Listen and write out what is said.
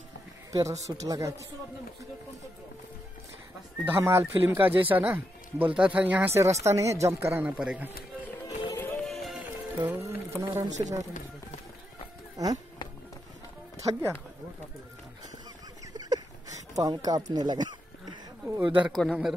Parachute लगा के धमाल film का जैसा ना बोलता था, यहाँ से रास्ता नहीं है, जंप कराना पड़ेगा। तो इतना आराम से जा रहे हैं। थक गया, पाँव कांपने लगा। उधर कोना में।